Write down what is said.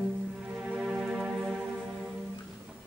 (no speech)